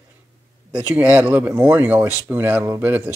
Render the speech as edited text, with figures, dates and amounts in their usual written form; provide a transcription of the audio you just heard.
That you can add a little bit more, and you can always spoon out a little bit if it's